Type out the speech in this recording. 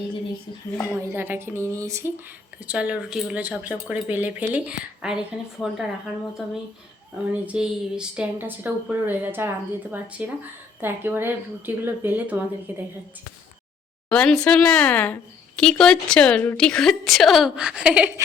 এই যে দেখছি এখানে ময়দাটাকে নিয়ে নিয়েছি। তো চলো রুটিগুলো ঝপঝপ করে বেলে ফেলি। আর এখানে ফোনটা রাখার মতো আমি মানে যেই স্ট্যান্ডটা সেটা উপরে রয়ে গেছে, আর আনতে যেতে পারছি না। তো একেবারে রুটিগুলো বেলে তোমাদেরকে দেখাচ্ছি। সোনা কি করছো? রুটি করছো?